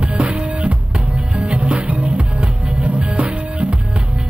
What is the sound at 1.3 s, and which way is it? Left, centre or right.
Music, right.